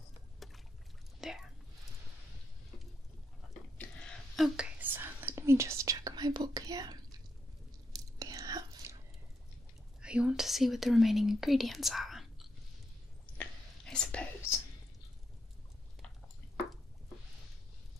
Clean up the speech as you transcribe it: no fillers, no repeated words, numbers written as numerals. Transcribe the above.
There. Okay, so let me just check my book here. We have. Oh, you want to see what the remaining ingredients are, I suppose.